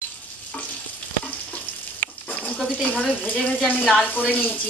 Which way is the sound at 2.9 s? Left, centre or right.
Centre.